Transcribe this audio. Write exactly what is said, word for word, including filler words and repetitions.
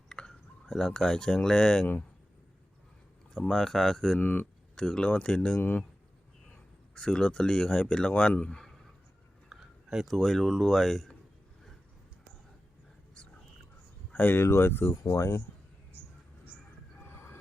ให้ร่างกายแข็งแรง ทำมาค้าขึ้น ถูกรางวัลที่หนึ่ง ซื้อลอตเตอรี่ให้เป็นรางวัล ให้รวยรวย ให้รวยๆถูกหวย